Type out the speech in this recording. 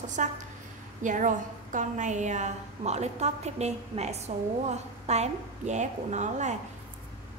Xuất sắc. Dạ rồi, con này mỏ lết tóp thép đen, mã số 8, giá của nó là.